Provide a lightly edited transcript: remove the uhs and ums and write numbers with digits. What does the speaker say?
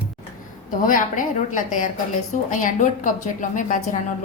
તો હવે આપણે રોટલા તૈયાર કરી લઈશું. અહીંયા 1.5 કપ જેટલો મેં બાજરાનો.